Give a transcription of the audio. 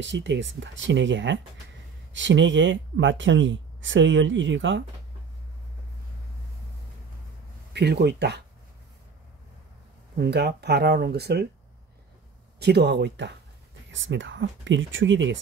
것이 되겠습니다. 신에게 맏형이 서열 1위가 빌고 있다. 뭔가 바라는 것을 기도하고 있다. 되겠습니다. 빌축이 되겠습니다.